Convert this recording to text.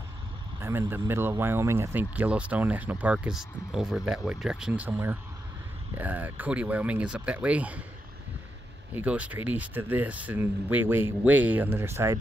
I'm in the middle of Wyoming. I think Yellowstone National Park is over that way direction somewhere. Cody, Wyoming is up that way. You go straight east to this, and way, way, way on the other side.